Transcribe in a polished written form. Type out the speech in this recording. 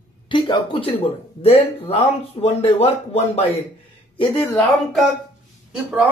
ठीक है, और कुछ नहीं बोल रहे। Then Ram one day work 1/n। यदि राम का, if Ram